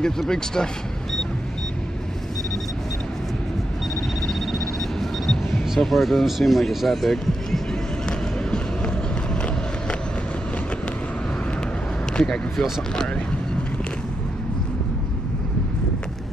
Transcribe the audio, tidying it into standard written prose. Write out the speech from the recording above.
Get the big stuff. So far it doesn't seem like it's that big. I think I can feel something already.